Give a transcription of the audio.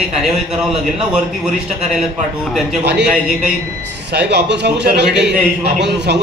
कार्यवाही करावं लागेल ना, वरती वरिष्ठ कार्यालयात पाठवू, त्यांच्याकडून काय जे काही साहेब, आपण सांगू शकाल की उत्तर भेटेल त्या हिशोबाने. आपण सांगू.